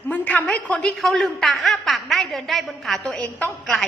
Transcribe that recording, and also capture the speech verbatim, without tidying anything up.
มึงทำให้คนที่เขาลืมตาอ้าปากได้เดินได้บนขาตัวเองต้องกลาย